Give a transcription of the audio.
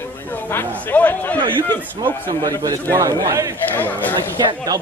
No, you can smoke somebody, but it's one-on-one. Like, you can't double.